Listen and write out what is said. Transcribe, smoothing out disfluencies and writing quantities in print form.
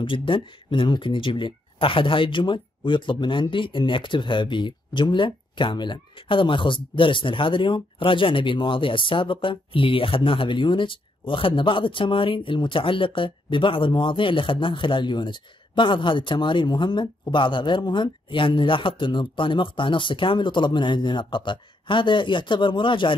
جدا، من الممكن يجيب لي أحد هاي الجمل ويطلب من عندي أني أكتبها بجملة كاملة. هذا ما يخص درسنا لهذا اليوم. راجعنا بالمواضيع السابقة اللي أخذناها بال unit، وأخذنا بعض التمارين المتعلقة ببعض المواضيع اللي أخذناها خلال ال unit. بعض هذه التمارين مهمة وبعضها غير مهم. يعني لاحظت أنه أعطاني مقطع نص كامل وطلب من عندي نقطة، هذا يعتبر مراجعة.